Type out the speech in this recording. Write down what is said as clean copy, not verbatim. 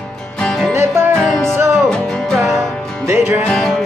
And they burn so bright, they drown.